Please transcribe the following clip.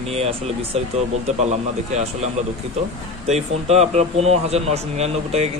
নিয়ে আসলে বিস্তারিত বলতে পারলাম না দেখে আসলে আমরা দুঃখিত। তো এই ফোনটা আপনারা 15,999 টাকায়।